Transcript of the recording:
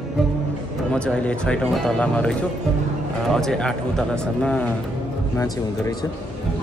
म चाहिँ अहिले छैटौँ तलामा रहेछु, अझै आठौँ तलासम्म मान्छे हुँदो रहेछ।